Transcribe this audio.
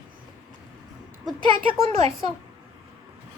못해, 태권도 했어.